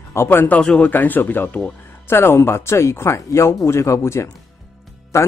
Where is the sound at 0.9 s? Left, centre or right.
Left.